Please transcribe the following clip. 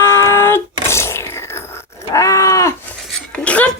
아,